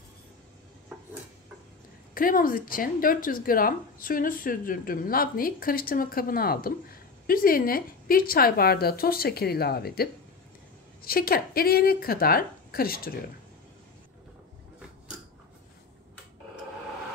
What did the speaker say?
Kremamız için 400 gram suyunu süzdürdüğüm labneyi karıştırma kabına aldım. Üzerine bir çay bardağı toz şeker ilave edip şeker eriyene kadar karıştırıyorum.